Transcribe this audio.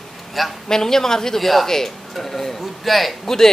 Ya. Minumnya emang harus itu biar oke. Good day. Good day.